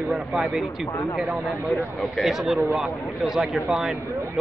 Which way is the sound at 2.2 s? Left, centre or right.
Centre.